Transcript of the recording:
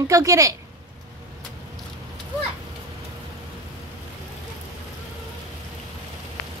Go get it. What?